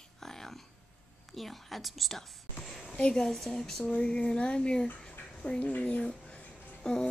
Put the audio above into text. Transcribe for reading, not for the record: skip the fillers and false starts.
I, had some stuff. Hey guys, Axel here, and I'm here bringing you,